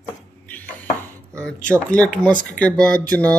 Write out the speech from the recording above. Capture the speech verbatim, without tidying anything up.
Chocolate Musk के बाद जनाब।